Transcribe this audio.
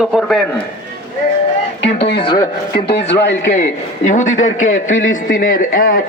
করবেন, কিন্তু ইসরায়েলকে, ইহুদিদেরকে ফিলিস্তিনের এক